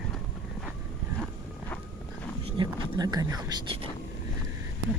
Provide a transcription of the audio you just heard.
Снег под ногами хрустит.